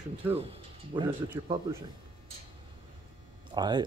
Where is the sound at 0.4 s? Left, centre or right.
Centre.